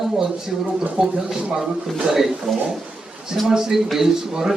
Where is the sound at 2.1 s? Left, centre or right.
Centre.